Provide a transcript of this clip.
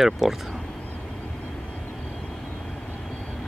Airport.